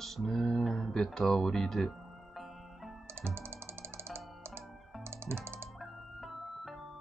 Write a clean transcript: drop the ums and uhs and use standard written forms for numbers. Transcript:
すね。ベタ折りで。